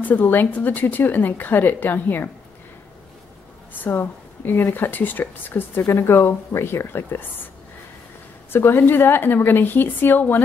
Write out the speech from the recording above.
To the length of the tutu and then cut it down here. So you're going to cut two strips because they're going to go right here like this. So go ahead and do that, and then we're going to heat seal one